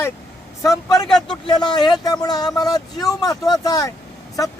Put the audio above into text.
संपर्क तुटलेला आहे, त्यामुळे आम्हाला जीव महत्वाचा आहे.